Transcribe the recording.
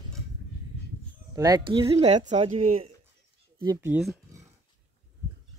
Lá é 15 metros só de piso.